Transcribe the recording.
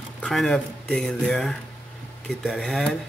Kind of dig in there, get that head.